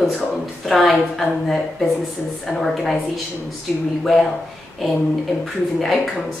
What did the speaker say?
In Scotland thrive and that businesses and organisations do really well in improving the outcomes.